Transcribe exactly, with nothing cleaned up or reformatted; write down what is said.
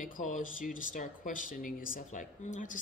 It caused you to start questioning yourself, like, mm, I just